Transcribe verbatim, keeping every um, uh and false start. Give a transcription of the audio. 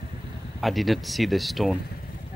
I didn't see the stone.